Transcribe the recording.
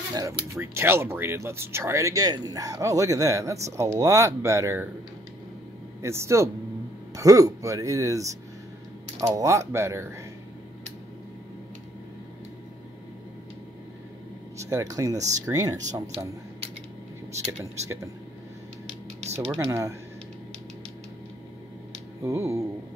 Now that we've recalibrated, let's try it again. Oh, look at that. That's a lot better. It's still poop, but it is a lot better. Just got to clean the screen or something. Skipping, skipping. So we're gonna, ooh,